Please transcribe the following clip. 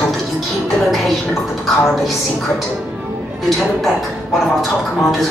That you keep the location of the Pacara base secret. Lieutenant Beck, one of our top commanders,